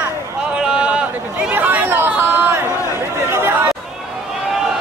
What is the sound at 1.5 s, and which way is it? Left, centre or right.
Chatter, right.